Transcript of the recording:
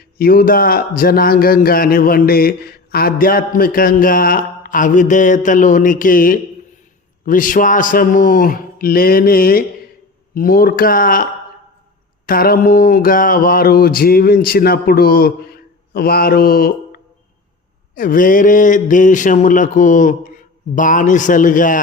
యూదా జనాంగం కానివ్వండి, ఆధ్యాత్మికంగా అవిధేయతలోనికి, విశ్వాసము లేని మూర్ఖ తరముగా వారు జీవించినప్పుడు వారు వేరే దేశములకు బానిసలుగా.